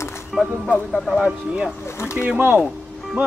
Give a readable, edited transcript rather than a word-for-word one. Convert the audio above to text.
Fazer os bagulho catar latinha. Porque, irmão,